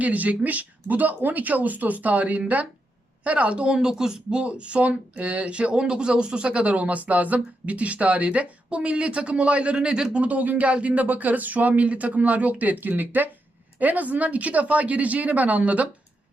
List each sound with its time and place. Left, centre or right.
0.0 s speech: right
10.2 s speech: right
10.7 s speech: right